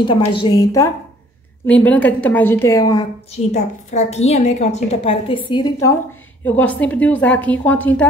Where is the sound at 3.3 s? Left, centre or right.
Left; by 8.1 s centre.